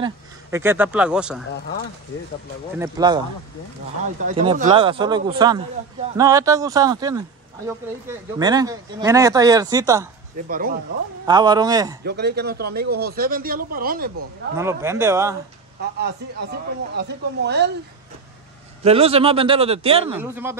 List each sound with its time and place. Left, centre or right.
0.0 s speech: centre
2.8 s speech: centre
4.2 s speech: centre
10.5 s a man's voice: right
11.2 s speech: centre
12.0 s a man's voice: right
14.6 s speech: centre
15.8 s a man's voice: right
18.9 s speech: centre